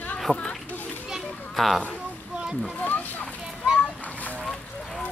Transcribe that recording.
Hop. A. No.